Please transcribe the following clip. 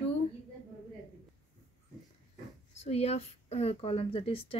2. So F columns, that is 10.